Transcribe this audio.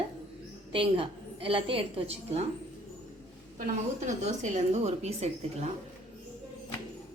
தேங்காய் எல்லாத்தையும் எடுத்து வச்சுக்கலாம். இப்போ நம்ம ஊற்றின தோசையிலேருந்து ஒரு பீஸ் எடுத்துக்கலாம்.